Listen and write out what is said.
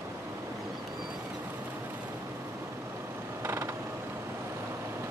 (no speech)